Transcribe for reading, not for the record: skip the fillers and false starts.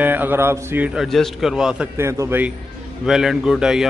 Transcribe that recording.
अगर आप seat adjust करवा सकते हैं तो भाई well and good है। या।